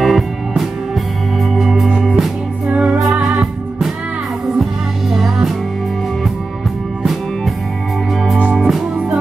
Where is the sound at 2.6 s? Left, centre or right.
Right.